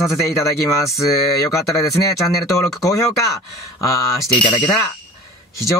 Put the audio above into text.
させていただきます。よかったらですね、チャンネル登録、高評価、していただけたら、非常